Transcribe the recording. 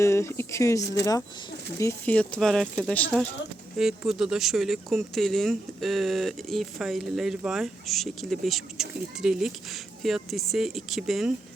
200 lira bir fiyatı var arkadaşlar. Evet, burada da şöyle Kumtel'in airfryer'leri var. Şu şekilde 5,5 litrelik. Fiyatı ise 2000.